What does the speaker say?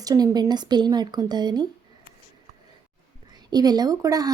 ನಿಂಬೆಹಣ್ಣ ಸ್ಪಿಲ್ ಮಾಡ್ಕೊತಾ ಇದ್ದೀನಿ. ಇವೆಲ್ಲವೂ ಕೂಡ.